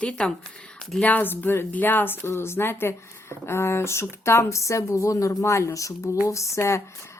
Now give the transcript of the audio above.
Там для, знаєте, щоб там все було нормально, щоб було все.